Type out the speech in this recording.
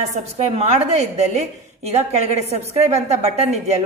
Subscribe ಮಾಡದೇ ಇದ್ದಲ್ಲಿ ಈಗ ಕೆಳಗಡೆ ಸಬ್ಸ್ಕ್ರೈಬ್ ಅಂತ ಬಟನ್ ಇದೆಯಲ್ವ.